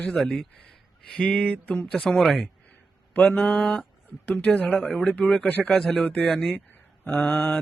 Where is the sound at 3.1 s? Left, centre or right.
Left.